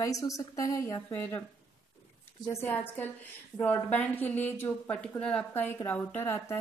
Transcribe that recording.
हो सकता है, या फिर जैसे आजकल ब्रॉडबैंड के लिए जो पर्टिकुलर आपका एक राउटर आता।